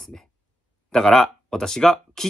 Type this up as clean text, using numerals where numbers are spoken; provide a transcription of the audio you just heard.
ね。だから、私が切